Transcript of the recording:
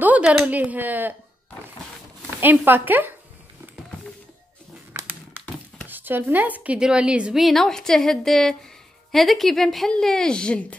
داروا ليه un paquet. شفتوا البنات كيديروا عليه زوينة، وحتى هذا كيبان بحال الجلد.